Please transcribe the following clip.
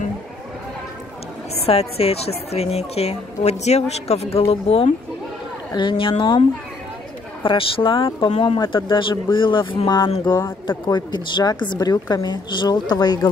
Соотечественники. Вот девушка в голубом льняном прошла, по-моему, это даже было в Манго. Такой пиджак с брюками желтого и голубого.